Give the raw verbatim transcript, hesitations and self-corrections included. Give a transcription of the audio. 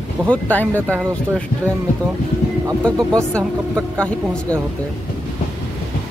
बहुत टाइम लेता है दोस्तों इस ट्रेन में, तो अब तक तो बस से हम कब तक का ही पहुंच गए होते।